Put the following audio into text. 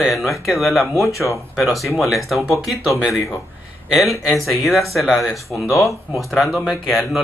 No es que duela mucho, pero sí molesta un poquito, me dijo. Él enseguida se la desfundó, mostrándome que a él no